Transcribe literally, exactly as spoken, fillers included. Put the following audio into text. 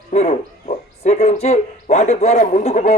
మీరు స్వీకరించి వాటి ద్వారా ముందుకు పో.